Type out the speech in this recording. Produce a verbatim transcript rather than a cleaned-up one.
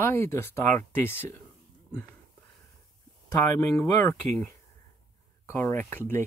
Try to start this timing working correctly.